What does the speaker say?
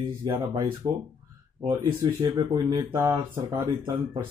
11/22 को। और इस विषय पे कोई नेता, सरकारी तंत्र,